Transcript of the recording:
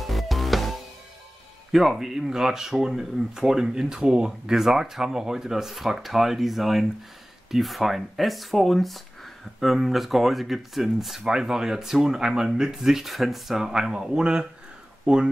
Ja, wie eben gerade schon vor dem Intro gesagt, haben wir heute das Fractal Design Define S vor uns. Das Gehäuse gibt es in zwei Variationen, einmal mit Sichtfenster, einmal ohne. Und